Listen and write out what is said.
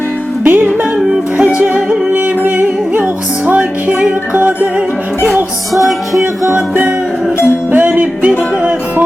Bilmem tecelli mi yoksa ki kader, yoksa ki kader beni bir defa.